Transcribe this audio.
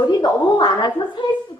별이 너무 많아서 셀 수가.